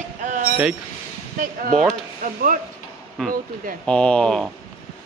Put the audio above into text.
Take Take boat? A boat. Go to there. ああ。